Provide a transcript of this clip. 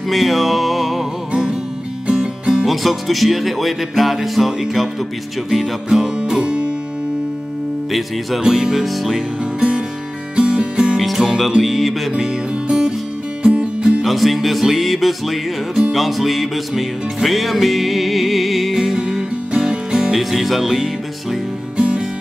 Mich an und sagst, du schiere alte blade Sau, ich glaub, du bist schon wieder blau. Des is a Liebeslied, bist von der Liebe miad. Dann sing des Liebeslied, ganz liebesmiad für mich. Des is a Liebeslied.